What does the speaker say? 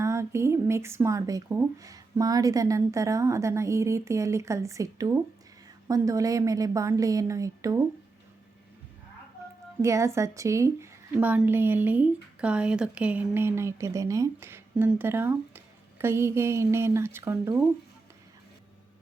ಚೆನ್ನಾಗಿ ಮಿಕ್ಸ್ ಮಾಡಬೇಕು. ಮಾಡಿದ ನಂತರ ಅದನ್ನು ಈ ರೀತಿಯಲ್ಲಿ ಕಲಸಿಟ್ಟು ಒಂದು ಒಲೆಯ ಮೇಲೆ ಬಾಣಲೆಯನ್ನು ಇಟ್ಟು ಗ್ಯಾಸ್ ಹಚ್ಚಿ ಬಾಣಲೆಯಲ್ಲಿ ಕಾಯೋದಕ್ಕೆ ಎಣ್ಣೆಯನ್ನು ಇಟ್ಟಿದ್ದೇನೆ. ನಂತರ ಕೈಗೆ ಎಣ್ಣೆಯನ್ನು ಹಚ್ಕೊಂಡು.